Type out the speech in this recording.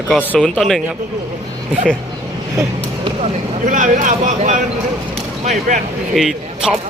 ก็0-1ครับ เวลาบอกว่า ไม่แฟน อีท็อป